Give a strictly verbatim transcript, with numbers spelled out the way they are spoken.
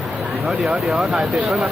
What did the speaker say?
เดี๋ยวเดี๋ยวเดี๋ยวถ่ายเสร็จค่อยมา